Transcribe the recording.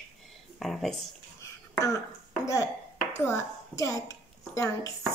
Alors vas-y. 1, 2, 3, 4, 5,